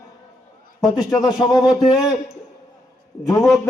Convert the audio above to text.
প্রতিষ্ঠাতা সভাপতি যুবক।